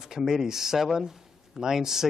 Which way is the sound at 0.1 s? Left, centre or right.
Centre.